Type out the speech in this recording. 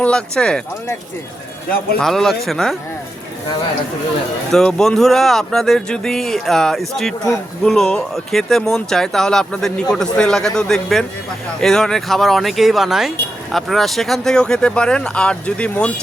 লাগছে? ভালো লাগছে না? তো বন্ধুরা, আপনাদের যদি স্ট্রিট ফুডগুলো খেতে মন চায় তাহলে আপনাদের নিকটস্থ এলাকাতেও দেখবেন এই ধরনের খাবার অনেকেই বানায়, আপনারা সেখান থেকেও খেতে পারেন। আর যদি মন